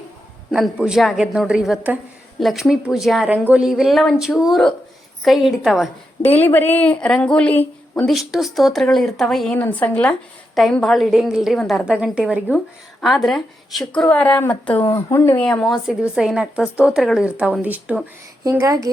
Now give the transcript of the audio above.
ನನ್ನ ಪೂಜೆ ಆಗ್ಯದ ನೋಡ್ರಿ ಇವತ್ತು. ಲಕ್ಷ್ಮೀ ಪೂಜೆ, ರಂಗೋಲಿ ಇವೆಲ್ಲ ಒಂಚೂರು ಕೈ ಹಿಡಿತಾವ. ಡೈಲಿ ಬರೀ ರಂಗೋಲಿ, ಒಂದಿಷ್ಟು ಸ್ತೋತ್ರಗಳು ಇರ್ತಾವ, ಏನು ಅನ್ಸಂಗಿಲ್ಲ, ಟೈಮ್ ಭಾಳ ಹಿಡಿಯಂಗಿಲ್ಲ ರೀ, ಒಂದು ಅರ್ಧ ಗಂಟೆವರೆಗೂ. ಆದ್ರೆ ಶುಕ್ರವಾರ ಮತ್ತು ಹುಣ್ಣಿಮೆ, ಅಮಾವಾಸ್ಯೆ ದಿವಸ ಏನಾಗ್ತದೆ, ಸ್ತೋತ್ರಗಳು ಇರ್ತಾವೆ ಒಂದಿಷ್ಟು. ಹೀಗಾಗಿ.